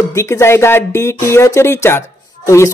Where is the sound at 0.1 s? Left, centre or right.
Left.